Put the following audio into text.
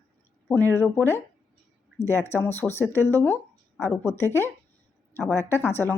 পনিরের ওপরে। দিয়ে 1 চামচ সর্ষের তেল দেবো, আর উপর থেকে আবার একটা কাঁচা লঙ্কা।